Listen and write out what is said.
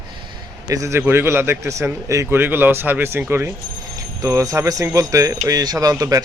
এই যে যে ঘড়িগুলা দেখতেছেন, এই ঘড়িগুলাও সার্ভিসিং করি। তো সার্ভিসিং বলতে ওই সাধারণত।